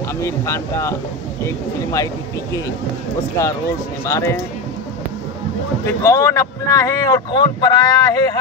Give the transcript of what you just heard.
आमिर खान का एक फिल्म आई थी पीके, उसका रोल निभा रहे हैं कि कौन अपना है और कौन पराया है।